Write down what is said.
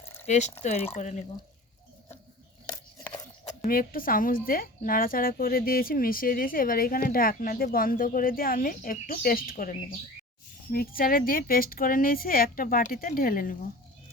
Paste তৈরি করে নেব। আমি একটু চামচ দিয়ে নাড়াচাড়া করে দিয়েছি, মিশিয়ে দিয়েছি। এবার এখানে ঢাকনা দিয়ে বন্ধ করে দিয়ে আমি একটু পেস্ট করে নেব। মিক্সচারে দিয়ে পেস্ট করে নিয়েছি, একটা বাটিতে ঢেলে নেব।